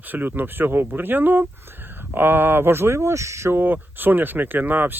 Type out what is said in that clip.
Абсолютно всього бур'яну. А важливо, що соняшники на